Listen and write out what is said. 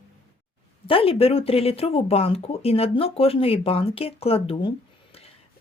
Далі беру 3-літрову банку і на дно кожної банки кладу.